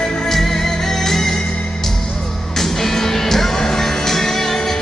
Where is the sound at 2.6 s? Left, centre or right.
Centre.